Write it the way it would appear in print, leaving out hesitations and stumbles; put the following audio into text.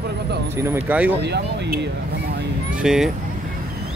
Si no me caigo. Y agarramos ahí. Sí.